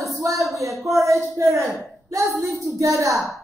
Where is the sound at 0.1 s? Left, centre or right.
Right.